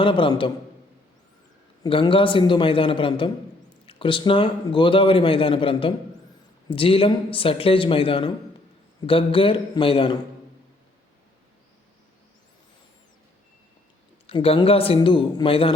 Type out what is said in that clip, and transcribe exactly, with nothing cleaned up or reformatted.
ప్రాంతం, గంగా సింధు మైదాన ప్రాంతం, కృష్ణా గోదావరి మైదాన ప్రాంతం, జీలం సట్లేజ్ మైదానం, గగ్గర్ మైదానం. గంగా సింధు మైదాన.